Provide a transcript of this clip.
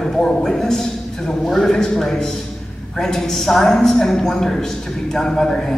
Bore witness to the word of his grace, granting signs and wonders to be done by their hands.